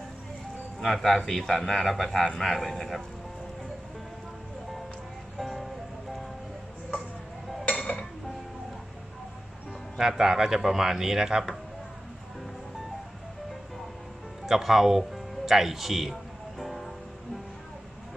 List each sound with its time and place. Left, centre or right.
0.7 s a man's voice: centre
5.4 s music: centre
7.7 s dishes: left
9.9 s speech: centre
14.4 s music: centre